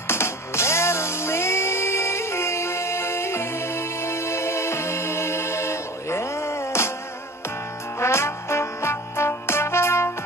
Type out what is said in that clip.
Enemy. Oh yeah.